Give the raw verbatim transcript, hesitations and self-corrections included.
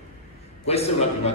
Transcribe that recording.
Questa è una prima.